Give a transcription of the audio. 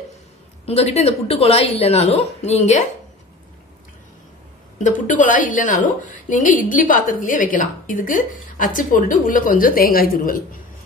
உங்ககிட்ட இந்த புட்டு குழாய் இல்லைனாலும் நீங்க இட்லி பாத்திரத்திலேயே வைக்கலாம். இதுக்கு அச்சு போட்டுட்டு உள்ள கொஞ்சம் தேங்காய் துருவல்.